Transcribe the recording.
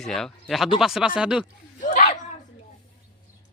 এ হাদু পাশে পাশে হাদু।